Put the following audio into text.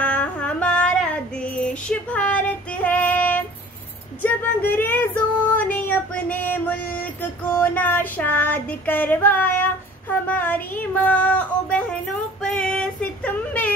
हमारा देश भारत है। जब अंग्रेजों ने अपने मुल्क को नाशाद करवाया, हमारी माँ और बहनों पर सितम।